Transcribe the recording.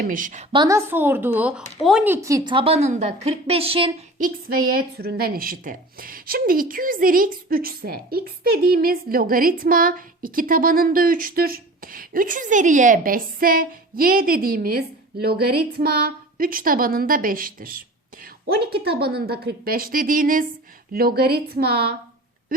Demiş. Bana sorduğu 12 tabanında 45'in x ve y türünden eşiti. Şimdi 2 üzeri x 3 ise x dediğimiz logaritma 2 tabanında 3'tür. 3 üzeri y 5 ise y dediğimiz logaritma 3 tabanında 5'tir. 12 tabanında 45 dediğiniz logaritma